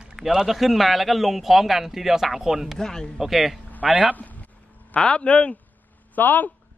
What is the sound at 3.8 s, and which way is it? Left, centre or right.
Speech, right.